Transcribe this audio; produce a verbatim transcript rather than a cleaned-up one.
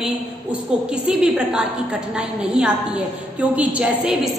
उसको किसी भी प्रकार की कठिनाई नहीं आती है, क्योंकि जैसे विषय।